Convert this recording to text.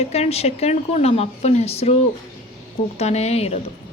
Second ಸೆಕೆಂಡ್ಗೂ ನಮ್ಮ ಅಪ್ಪನ ಹೆಸರು ಕೂಗ್ತಾನೇ ಇರೋದು.